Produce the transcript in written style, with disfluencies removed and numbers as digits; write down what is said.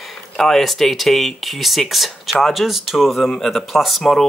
ISDT Q6 chargers, two of them are the Plus model.